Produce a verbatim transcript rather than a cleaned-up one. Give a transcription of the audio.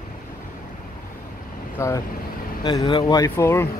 So there's a little way for them.